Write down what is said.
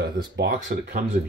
This box that it comes in.